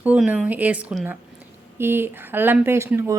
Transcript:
Spoon వేసుకున్నా. ఈ అల్లం పేస్ట్ని.